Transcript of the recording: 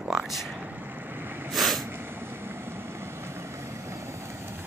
Watch.